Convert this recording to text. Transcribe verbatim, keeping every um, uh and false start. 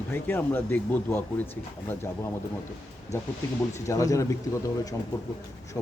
ভাইকে আমরা দেখবো, দোয়া করেছি, আমরা যাব আমাদের মতো। যা প্রত্যেকে বলছি, যারা যারা ব্যক্তিগতভাবে সম্পর্ক।